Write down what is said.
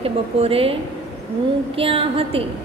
કે બપોરે હું ક્યાં હતી?